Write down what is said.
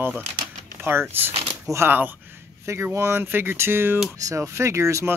All the parts. Wow. Figure 1, figure 2. So figures must